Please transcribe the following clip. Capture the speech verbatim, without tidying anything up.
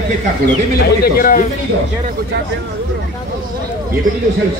Espectáculo, démele Ahí te bonitos. quiero, Bienvenidos. Quiero escuchar bien duro. Bienvenidos al